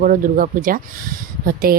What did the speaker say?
বড় দুর্গাপূজা। হতে।